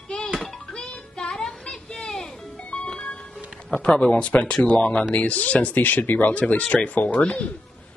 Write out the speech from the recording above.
I probably won't spend too long on these since these should be relatively straightforward.